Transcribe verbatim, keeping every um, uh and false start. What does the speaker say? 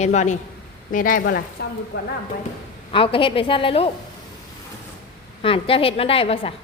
เห็นบ่นี่แม่ได้บ่ล่ะ ซ้ำบุดกว่าน้ำไป เอากระเฮ็ดไปสั้นเลยลูก ห่านเจ้าเฮ็ดมันได้บ่สะ